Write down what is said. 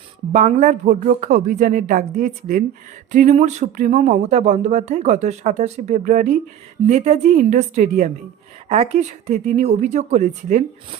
বাংলার ভোট রক্ষা অভিযানের ডাক দিয়েছিলেন তৃণমূল সুপ্রিমো মমতা বন্দ্যোপাধ্যায় গত 27শে ফেব্রুয়ারি নেতাজি ইন্ডোর স্টেডিয়ামে। একই সাথে তিনি অভিযোগ করেছিলেন,